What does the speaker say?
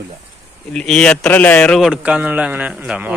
ഈ എത്ര ലെയർ കൊടുക്കാന്നുള്ള അങ്ങനെ ഉണ്ടോ?